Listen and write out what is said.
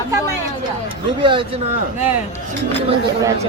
루비 알지나. 네. 신부님한테.